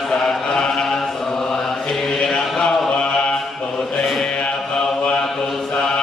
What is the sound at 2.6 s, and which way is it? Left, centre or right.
Mantra, left.